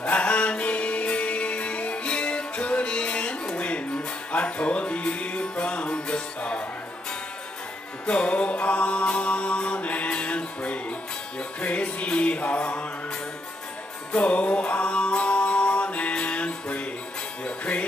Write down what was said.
I knew you couldn't win. I told you from the start. Go on and break your crazy heart. Go on and break your crazy.